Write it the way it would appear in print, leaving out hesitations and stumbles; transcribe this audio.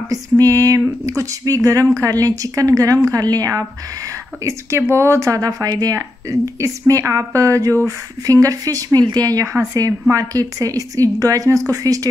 इसमें कुछ भी गर्म कर लें, चिकन गर्म कर लें आप, इसके बहुत ज़्यादा फ़ायदे हैं। इसमें आप जो फिंगर फ़िश मिलते हैं यहाँ से मार्केट से, इस डॉइच में उसको फ़िश।